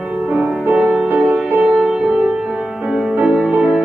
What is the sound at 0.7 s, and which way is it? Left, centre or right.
Music, centre.